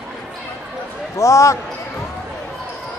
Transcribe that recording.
Clock.